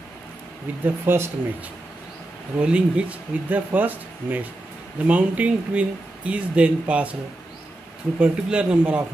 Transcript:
With the first mesh. Rolling hitch with the first mesh. The mounting twin is then passed through particular number of